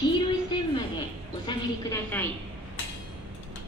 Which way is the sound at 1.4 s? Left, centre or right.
Centre.